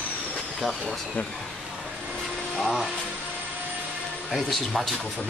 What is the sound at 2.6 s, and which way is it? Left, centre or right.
Speech, centre.